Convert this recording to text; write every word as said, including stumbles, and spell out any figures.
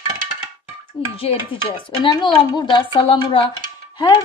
İyice eriteceğiz. Önemli olan burada salamura her